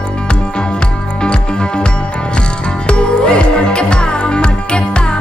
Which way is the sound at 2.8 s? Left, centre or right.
Left.